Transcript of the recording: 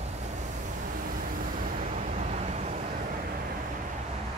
(no speech)